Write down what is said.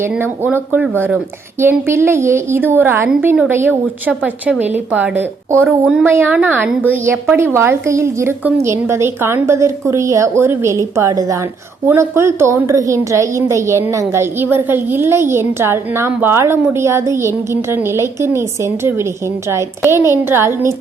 எண்ணம் உனக்குள் வரும். என் பிள்ளையே, இது ஒரு அன்பினுடைய உச்சபட்ச வெளிப்பாடு. ஒரு உண்மையான அன்பு எப்படி வாழ்க்கையில் இருக்கும் என்பதை காண்பதற்குரிய ஒரு வெளிப்பாடுதான் உனக்குள் தோன்றுகின்ற இந்த எண்ணங்கள். இவர்கள் இல்லை என்றால் நாம் வாழ முடியாது என்கின்ற நிலைக்கு நீ சென்று விடுகின்றாய். ஏனென்றால்